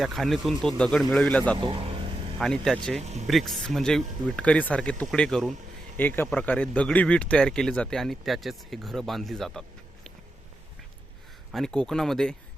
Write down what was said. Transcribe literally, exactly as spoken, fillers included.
त्या खाणीतून तो दगड मिळविला जातो आणि त्याचे ब्रिक्स म्हणजे विटकरीसारखे तुकडे करून एका प्रकारे दगडी वीट तयार केली जाते आणि त्याचेच हे घरं बांधली जातात. आणि कोकणामध्ये.